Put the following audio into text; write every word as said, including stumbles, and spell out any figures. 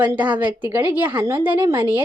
ಅಂತಹ ವ್ಯಕ್ತಿಗಳಿಗೆ ಹನ್ನೊಂದನೇ ಮನೆಯಲ್ಲಿ.